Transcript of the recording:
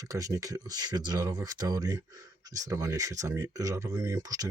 Przekaźnik świec żarowych w teorii, czyli sterowanie świecami żarowymi, puszczenie.